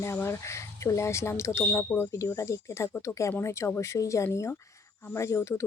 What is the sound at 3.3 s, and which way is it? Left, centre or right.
Speech, left.